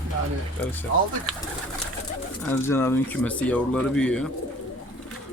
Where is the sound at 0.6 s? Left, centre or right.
Centre.